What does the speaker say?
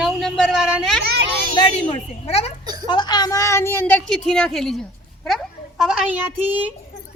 9 number વાળાને દડી મળશે, બરાબર? હવે આમાં આની અંદર ચિઠ્ઠી નાખેલી છે, બરાબર? હવે અહીંયાથી.